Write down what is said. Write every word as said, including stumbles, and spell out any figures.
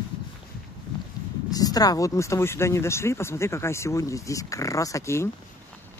Сестра, вот мы с тобой сюда не дошли. Посмотри, какая сегодня здесь красотень.